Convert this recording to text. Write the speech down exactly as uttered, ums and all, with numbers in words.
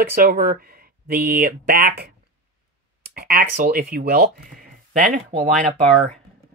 Clicks over the back axle, if you will. Then we'll line up our